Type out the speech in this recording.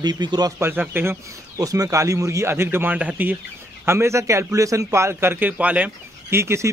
DP cross पाल सकते हैं, उसमें काली मुर्गी अधिक डिमांड रहती है। हमेशा कैलकुलेशन करके पालें कि किसी।